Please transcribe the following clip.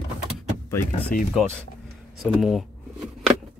But you can see you've got some more.